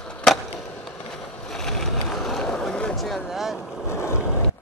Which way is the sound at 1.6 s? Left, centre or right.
Centre.